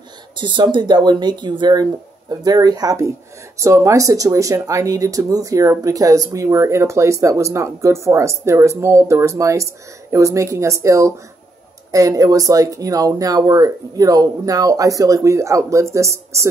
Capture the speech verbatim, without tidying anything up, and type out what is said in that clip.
to something that would make you very, very happy. So in my situation, I needed to move here because we were in a place that was not good for us. There was mold, there was mice, it was making us ill. And it was like, you know, now we're, you know, now I feel like we've outlived this